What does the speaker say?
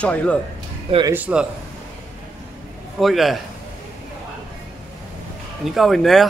Show you, look. There it is, look. Right there. And you go in there.